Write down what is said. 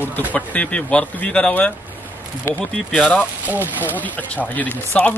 और दुपट्टे पे वर्क भी करा हुआ है, बहुत ही प्यारा और बहुत ही अच्छा। ये देखिए साफ।